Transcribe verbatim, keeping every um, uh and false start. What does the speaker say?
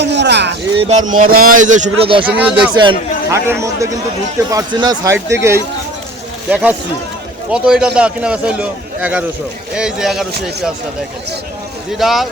এবার মরা। এই যে সুপ্রিয় দর্শক মণ্ডলী দেখছেন, হাটের মধ্যে কিন্তু ঢুকতে পারছি না, সাইড থেকেই দেখাচ্ছি। কত এটা দা কিনা বেচা হইলো? এগারোশো। এই যে এগারোশো, এই পেঁয়াজটা দেখেন যেটা।